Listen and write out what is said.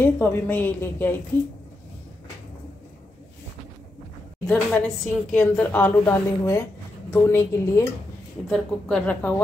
तो अभी मैं यही लेके आई थी। इधर मैंने सिंक के अंदर आलू डाले हुए हैं धोने के लिए, इधर कुकर रखा हुआ।